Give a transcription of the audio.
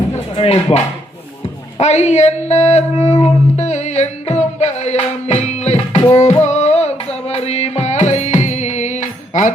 ஐயப்பா. ஐயன் அருள் உண்டு என்றும் பயமில்லை, போவோம் சபரிமலை.